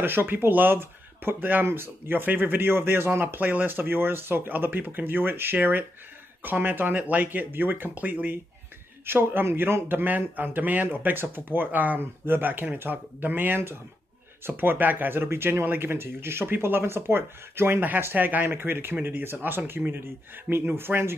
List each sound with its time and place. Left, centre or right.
0.0 s speech: right